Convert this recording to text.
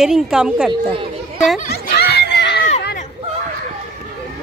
Steering कम करता है।